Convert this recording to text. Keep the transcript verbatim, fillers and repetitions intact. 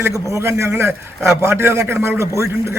പോകാൻ ഞങ്ങളെ ആ, പാർട്ടി നേതാക്കന്മാരോട് പോയിട്ടുണ്ട്.